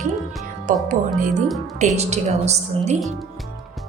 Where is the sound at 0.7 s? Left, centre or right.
Right.